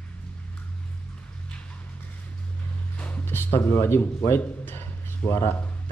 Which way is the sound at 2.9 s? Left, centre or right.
Left.